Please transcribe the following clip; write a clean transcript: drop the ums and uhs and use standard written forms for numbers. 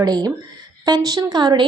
പെൻഷൻകാരുടെയും.